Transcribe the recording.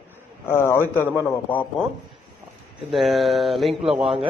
அதுக்கு தகுந்த மாதிரி நம்ம பார்ப்போம். இந்த லிங்க்ல வாங்க.